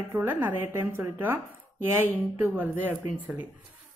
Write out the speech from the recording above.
ரூலை நிறைய டைம் சொல்லிட்டோம், ஏ இன்ட்டு வருது அப்படின்னு சொல்லி.